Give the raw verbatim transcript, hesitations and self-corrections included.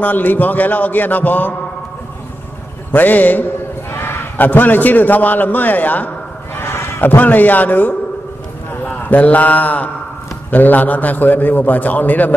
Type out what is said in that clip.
လီဖောကဲလောကဲနော်ဖောဝေအဖန်လေချီတို့သဘာလမရရအဖန်လေရတို့ဒလာဒလာနော်တိုင်ခွေနေဘာချောင်းနေ။